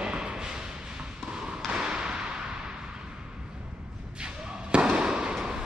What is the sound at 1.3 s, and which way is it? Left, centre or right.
Basketball bounce, right.